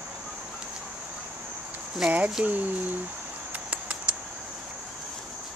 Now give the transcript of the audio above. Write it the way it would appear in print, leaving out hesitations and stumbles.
Maddie.